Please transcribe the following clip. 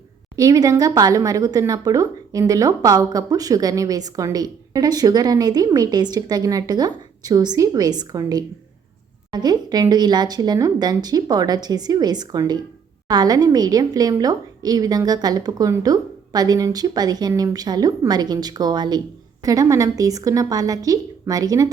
ఈ విధంగా పాలు మరుగుతున్నప్పుడు ఇందులో పావు కప్పు షుగర్ని వేసుకోండి. ఇక్కడ షుగర్ అనేది మీ టేస్ట్కి తగినట్టుగా చూసి వేసుకోండి. అలాగే 2 ఇలాచీలను దంచి పౌడర్ చేసి వేసుకోండి. పాలని మీడియం ఫ్లేమ్లో ఈ విధంగా కలుపుకుంటూ 10 నుంచి 15 నిమిషాలు మరిగించుకోవాలి. ఇక్కడ మనం తీసుకున్న పాలకి మరిగిన